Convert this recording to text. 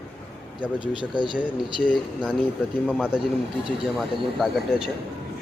જે આપણે જોઈ શકાય છે. નીચે એક નાની પ્રતિમા માતાજીની મૂકી છે, જ્યાં માતાજીનું પ્રાગટ્ય છે.